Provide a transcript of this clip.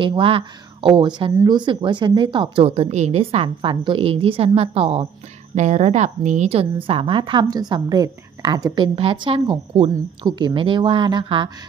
องว่า โอ้ฉันรู้สึกว่าฉันได้ตอบโจทย์ตนเองได้สานฝันตัวเองที่ฉันมาต่อในระดับนี้จนสามารถทำจนสำเร็จอาจจะเป็น passion ของคุณครูเก๋ไม่ได้ว่านะคะ